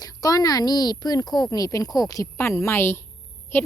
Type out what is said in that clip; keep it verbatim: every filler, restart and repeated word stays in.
ก่อนหน้านี้พื้นโคกนี่เป็นโคกที่ปั้นใหม่